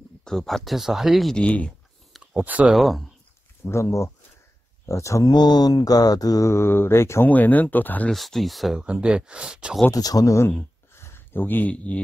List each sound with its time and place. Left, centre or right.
0.2 s speech: centre
1.3 s speech: centre
2.3 s speech: centre
2.7 s speech: centre
3.7 s speech: left
5.3 s mantra: left
6.4 s speech: left
7.2 s speech: left
8.1 s speech: centre
8.7 s speech: centre
9.9 s mantra: left
10.6 s a sound: left
11.7 s speech: centre